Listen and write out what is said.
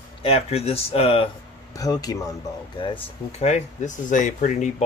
After this Pokemon ball, guys. Okay, this is a pretty neat ball.